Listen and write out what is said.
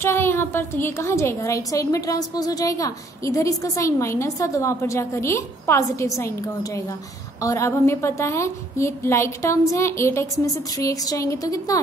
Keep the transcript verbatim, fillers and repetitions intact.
है यहाँ पर, तो ये कहाँ जाएगा, राइट साइड में ट्रांसपोज हो जाएगा। इधर इसका साइन माइनस था तो वहां पर जाकर ये पॉजिटिव साइन का हो जाएगा। और अब हमें पता है ये लाइक टर्म्स हैं, एट एक्स में से थ्री एक्स जाएंगे तो कितना।